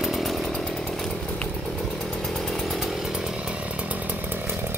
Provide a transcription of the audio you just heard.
(no speech)